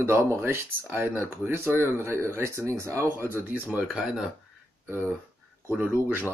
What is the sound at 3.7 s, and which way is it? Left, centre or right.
Speech, right.